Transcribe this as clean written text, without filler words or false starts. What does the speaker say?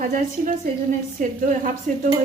ভাজা ছিল, সেই জন্য সেদ্ধ, হাফ সেদ্ধ হয়ে।